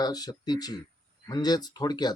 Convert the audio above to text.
शक्तीची, म्हणजेच थोडक्यात.